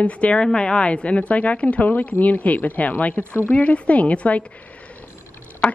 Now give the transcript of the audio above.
And stare in my eyes, and it's like I can totally communicate with him. Like, it's the weirdest thing. It's like I